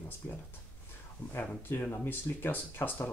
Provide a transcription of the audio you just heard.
Spelet. Om äventyrarna misslyckas kastar